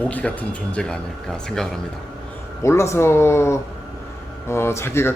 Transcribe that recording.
모기 같은 존재가 아닐까 생각을 합니다. 몰라서 자기가